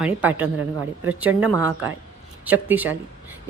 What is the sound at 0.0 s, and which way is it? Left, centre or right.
Speech, centre.